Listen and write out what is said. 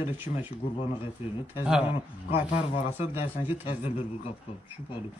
Elə kimə ki qurbanlıq ət verir, təzədən onu qaytarıb alasan, dersən ki, təzədən bir qap düşüb alıb.